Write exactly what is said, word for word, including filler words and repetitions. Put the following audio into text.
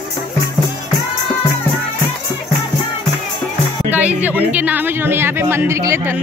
Guys ये उनके नाम है जिन्होंने यहाँ पे मंदिर के लिए धन।